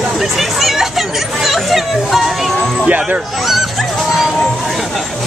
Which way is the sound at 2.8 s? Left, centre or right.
Right.